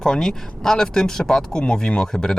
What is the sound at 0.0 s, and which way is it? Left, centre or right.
Speech, centre.